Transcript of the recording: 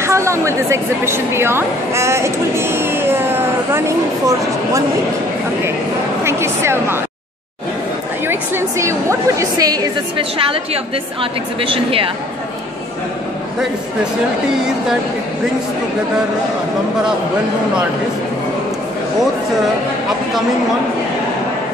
How long will this exhibition be on? It will be running for 1 week. Okay, thank you so much. Your Excellency, what would you say is the speciality of this art exhibition here? The specialty is that it brings together a number of well-known artists, both upcoming ones.